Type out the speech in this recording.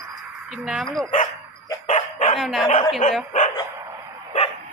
กินน้ำลูก เอาน้ำมากินเร็ว